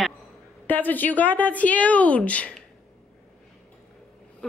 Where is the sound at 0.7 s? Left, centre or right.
Left.